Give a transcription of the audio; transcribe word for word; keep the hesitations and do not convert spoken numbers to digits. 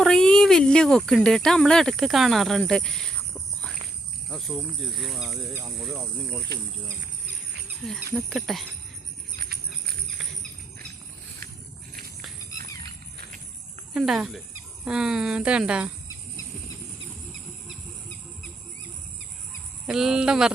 കുറേ വലിയ കൊക്കുണ്ട് കേട്ടോ, നമ്മൾ ഇടയ്ക്ക് കാണാറുണ്ട്. ആ സൂം ചെയ്തു, അത് അങ്ങോട്ട് അവിടെ നിന്ന് ഇങ്ങോട്ട് സൂം ചെയ്താൽ. നിക്കട്ടെ. കണ്ടാ? ആ, ഇത് കണ്ടാ, എല്ലാം.